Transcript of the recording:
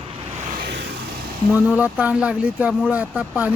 मनूला ताण लागली, त्यामुळं आता पाणी.